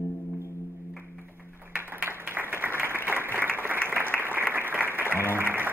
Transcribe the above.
Voilà.